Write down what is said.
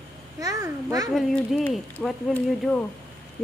No, What will you do? What will you do?